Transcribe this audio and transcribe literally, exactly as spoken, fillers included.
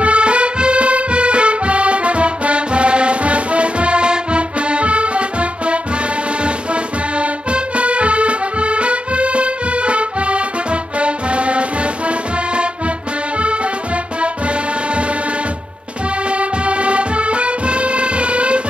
(no speech)